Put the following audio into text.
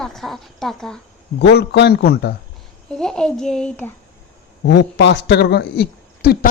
টাকা। Gold coin কোনটা? এই যে এইটা। ও 5 টাকার coin। তুই।